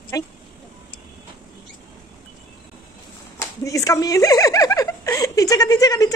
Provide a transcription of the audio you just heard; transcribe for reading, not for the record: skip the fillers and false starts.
Is coming. नीचे कर, नीचे कर, नीचे।